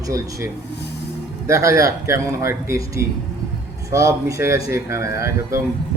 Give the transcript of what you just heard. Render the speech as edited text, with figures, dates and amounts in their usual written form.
চলছে। দেখা যাক কেমন হয় টেস্টি। সব মিশে গেছে এখানে একদম।